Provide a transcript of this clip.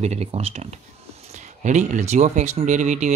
Arbitrary constant. Ready? એટલે જી of એક્સનું derivative.